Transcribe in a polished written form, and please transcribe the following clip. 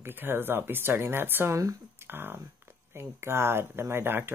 because I'll be starting that soon. Thank God that my doctor